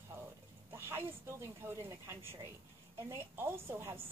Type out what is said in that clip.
Code, the highest building code in the country. And they also have